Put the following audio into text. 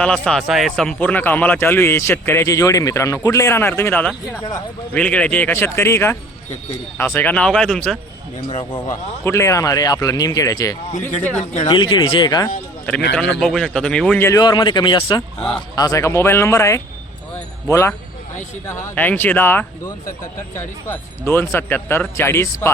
त्याला सहा सहा आहे, संपूर्ण कामाला चालू आहे. शेतकऱ्याची जोड आहे मित्रांनो. कुठले राहणार तुम्ही दादा? वेलखेड्याचे आहे का? शेतकरी आहे का? शेतकरी. असं आहे का? नाव काय तुमचं? नेमराव बाबा. कुठले राहणार आहे आपलं? निमखेड्याचे? पिलखेडी, पिलखेडा. पिलखेडीचे आहे का? तर मित्रांनो, बघू शकता तुम्ही, होऊन जाईल व्यवहारमध्ये कमी जास्त. असं आहे का? मोबाईल नंबर आहे, बोला. 8010. 8010. 277 40 5. 277 40 5.